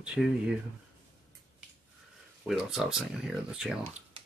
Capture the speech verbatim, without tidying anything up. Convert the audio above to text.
To you. We don't stop singing here on this channel.